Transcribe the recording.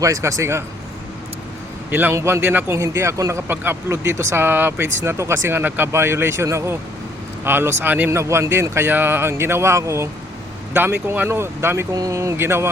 Guys, kasi nga ilang buwan din akong hindi ako nakapag-upload dito sa page na to kasi nga nagka-violation ako. Halos 6 na buwan din. Kaya ang ginawa ko, dami kong ginawa.